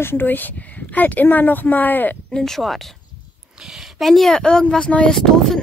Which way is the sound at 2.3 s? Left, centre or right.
Centre.